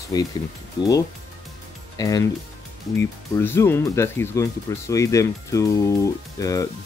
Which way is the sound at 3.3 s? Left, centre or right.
Centre.